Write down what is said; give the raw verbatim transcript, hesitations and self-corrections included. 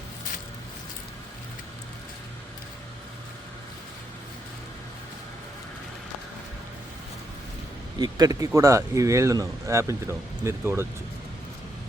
ఇక్కడికి కూడా ఈ వేళ్లను వ్యాపించడం మీరు చూడొచ్చు.